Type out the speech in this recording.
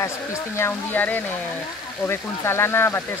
Piszina handiaren hobekuntza lana batez.